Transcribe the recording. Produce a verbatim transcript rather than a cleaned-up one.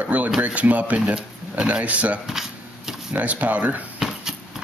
It really breaks them up into a nice, uh, nice powder.